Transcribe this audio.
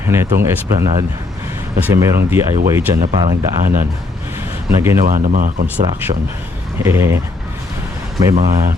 Nitong Esplanade kasi merong DIY dyan na parang daanan na ginawa ng mga construction. Eh, may mga